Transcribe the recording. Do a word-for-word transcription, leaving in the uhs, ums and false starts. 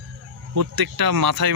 প্রত্যেকটা মাথায়।